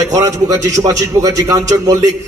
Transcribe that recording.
Kharaj Mukherjee, Shubhashis Mukherjee, Kanchan Mallick.